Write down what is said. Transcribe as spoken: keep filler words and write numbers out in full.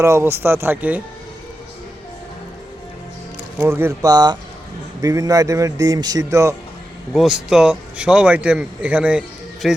অবস্থা থাকে। মুরগির পা, বিভিন্ন আইটেমের ডিম সিদ্ধ, গোস্ত, সব আইটেম এখানে। ফ্রিজ।